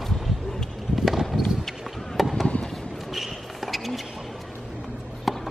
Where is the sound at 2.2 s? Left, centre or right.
Centre.